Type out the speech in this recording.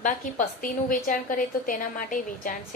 બાકી પસ્તીનું વેચાણ કરે તો તેના માટે વેચાણ.